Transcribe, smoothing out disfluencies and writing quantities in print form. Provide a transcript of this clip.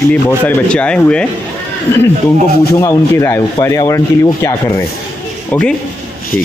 लिए बहुत सारे बच्चे आए हुए हैं, तो उनको पूछूंगा उनकी राय, पर्यावरण के लिए वो क्या कर रहे हैं। ओके, ठीक।